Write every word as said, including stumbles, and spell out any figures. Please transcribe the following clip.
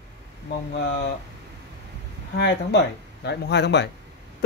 Mùng uh, hai tháng bảy. Đấy, mùng hai tháng bảy.